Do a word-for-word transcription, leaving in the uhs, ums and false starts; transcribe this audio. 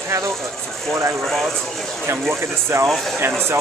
Pedal, uh, it's a four-legged robot, can walk itself and self.